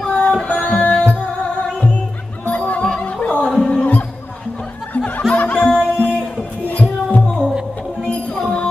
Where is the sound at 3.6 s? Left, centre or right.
Left.